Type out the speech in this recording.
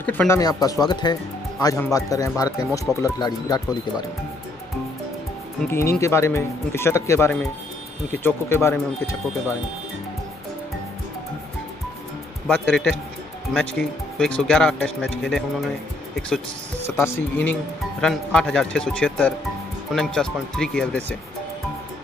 Cricket फंडा में आपका स्वागत है। आज हम बात कर रहे हैं भारत के मोस्ट पॉपुलर खिलाड़ी विराट कोहली के बारे में, उनकी इनिंग के बारे में, उनके शतक के बारे में, उनके चौकों के बारे में, उनके छक्कों के बारे में। बात करें टेस्ट मैच की तो 111 टेस्ट मैच खेले उन्होंने, 187 इनिंग, रन 8676, 49.3 की एवरेज से।